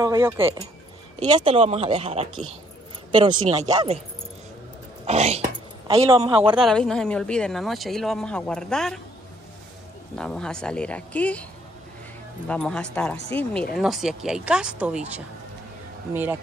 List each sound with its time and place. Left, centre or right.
0.0 s speech: centre
5.0 s speech: right
6.5 s speech: centre
10.1 s speech: centre
12.4 s speech: centre